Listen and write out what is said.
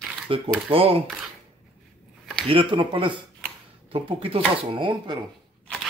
Se cortó. Mira, estos nopales. Está un poquito sazonón, pero.